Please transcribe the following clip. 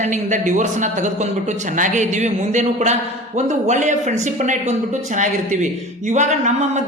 ಇಂದ ಡಿವೋರ್ಸ್ನ ತೆಗೆದುಕೊಂಡ್ಬಿಟ್ಟು ಚೆನ್ನಾಗೇ ಇದ್ದೀವಿ. ಮುಂದೆನೂ ಕೂಡ ಒಂದು ಒಳ್ಳೆಯ ಫ್ರೆಂಡ್ಶಿಪ್ಪನ್ನು ಇಟ್ಕೊಂಡ್ಬಿಟ್ಟು ಚೆನ್ನಾಗಿರ್ತೀವಿ. ಇವಾಗ ನಮ್ಮ ಮಧ್ಯೆ.